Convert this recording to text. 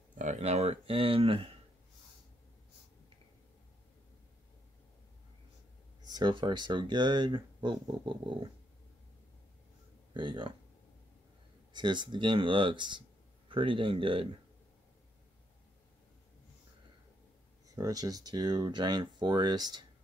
Alright, now we're in. So far, so good. Whoa, whoa, whoa, whoa. There you go. See, the game looks pretty dang good. So let's just do giant forest.